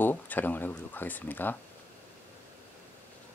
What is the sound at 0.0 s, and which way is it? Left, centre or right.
Speech, left.